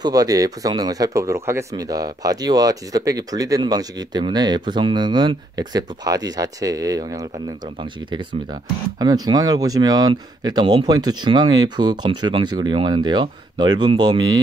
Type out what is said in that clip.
Body AF 성능을 살펴보도록 하겠습니다. body와 디지털 백이 분리되는 방식이기 때문에 AF 성능은 XF body 자체에 영향을 받는 그런 방식이 되겠습니다. 화면 중앙을 보시면 일단 one point 중앙 AF 검출 방식을 이용하는데요. 넓은 범위.